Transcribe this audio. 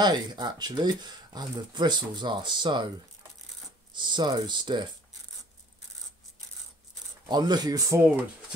actually, and the bristles are so, so stiff. I'm looking forward